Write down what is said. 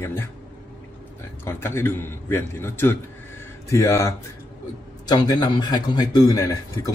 Em nhé. Đấy, còn các cái đường viền thì nó trơn. Thì trong cái năm 2024 này này thì công